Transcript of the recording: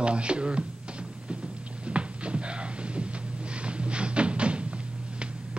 Sure.